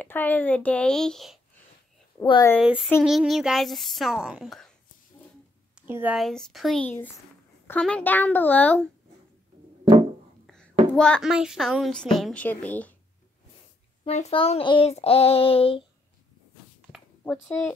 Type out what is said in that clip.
Part of the day was singing you guys a song. You guys, please comment down below what my phone's name should be. My phone is a, what's it?